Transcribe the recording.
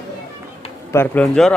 Bar blonjo.